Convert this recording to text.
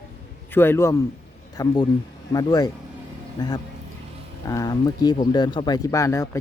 ช่วยร่วมทำบุญมาด้วยนะครับ เมื่อกี้ผมเดินเข้าไปที่บ้านแล้วไป